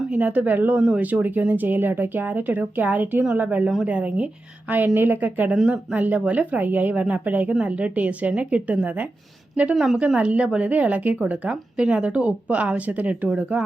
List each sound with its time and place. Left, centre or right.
0.1 s speech: right
9.7 s speech: centre
10.2 s speech: right